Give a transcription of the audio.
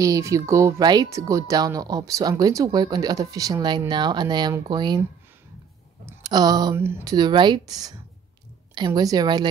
If you go right, go down or up. So I'm going to work on the other fishing line now, and I am going to the right. I'm going to the right.